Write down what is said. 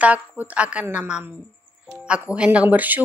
takut akan nama-Mu. Aku hendak bersyukur.